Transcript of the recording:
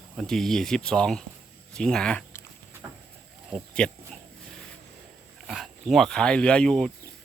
วันที่22สิงหา67อ่ะงัวขายเหลืออยู่